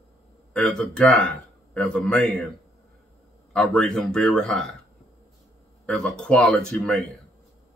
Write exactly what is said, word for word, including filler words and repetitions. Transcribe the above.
As a guy, as a man, I rate him very high. As a quality man.